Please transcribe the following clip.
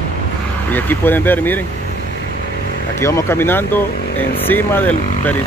Y aquí pueden ver, miren, aquí vamos caminando encima del